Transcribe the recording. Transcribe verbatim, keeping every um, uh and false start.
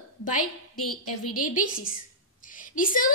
by the everyday basis. The server